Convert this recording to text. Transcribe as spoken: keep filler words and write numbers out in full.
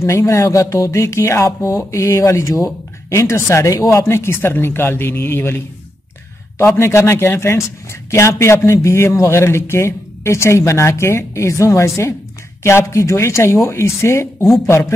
नहीं बनाया होगा तो देखिए आप ये वाली जो इंटर साइड है वो आपने किस तरह निकाल देनी है ये वाली। तो आपने करना क्या है फ्रेंड्स कि यहाँ पे आपने बी एम वगैरह लिख के एच I बना के जूम वाइज से कि आपकी जो एच I हो इससे ऊपर।